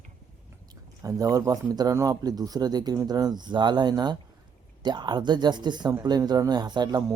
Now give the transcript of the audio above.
आणि जवळपास मित्रांनो, आपले दुसरं देखील मित्रांनो जाल आहे ना, ते अर्ध जास्तीच संपलं मित्रांनो. ह्या साईडला.